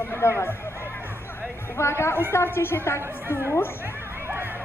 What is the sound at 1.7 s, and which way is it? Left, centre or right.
A woman's voice, left.